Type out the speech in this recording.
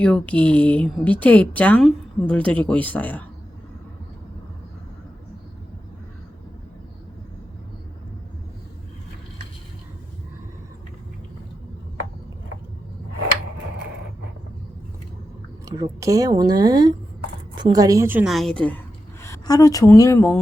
여기 밑에 잎장 물들이고 있어요. 이렇게 오늘 분갈이 해준 아이들 하루 종일.